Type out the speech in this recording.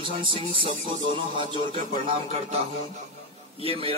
गुलशन सिंह सबको दोनों हाथ जोड़कर प्रणाम करता हूँ। ये मेरा।